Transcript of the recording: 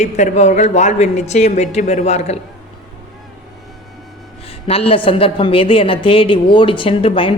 பெறுபவர்கள் வாழ்வில் நிச்சயம் வெற்றி பெறுவார்கள். நல்ல சந்தர்ப்பம் எது என தேடி ஓடி சென்று.